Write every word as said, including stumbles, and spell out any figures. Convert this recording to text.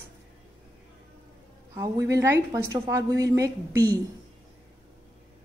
How we will write? First of all, we will make B.